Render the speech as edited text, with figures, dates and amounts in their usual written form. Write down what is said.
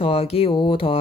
더하기 5 더하기.